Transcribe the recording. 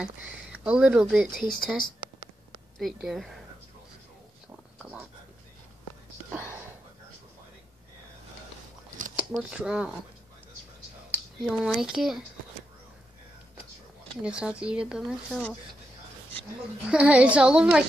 A little bit taste test. Right there. Come on, come on. What's wrong? You don't like it? I guess I'll have to eat it by myself. It's all over my